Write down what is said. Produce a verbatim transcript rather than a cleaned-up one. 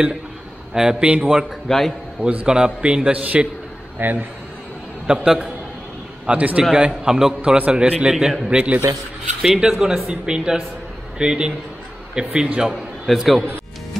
Uh, paint work guy who's gonna paint the shit, and तब तक artistic guy, हम लोग थोड़ा सा रेस्ट लेते हैं, ब्रेक लेते हैं। Painters gonna see painters creating a field job. Let's go.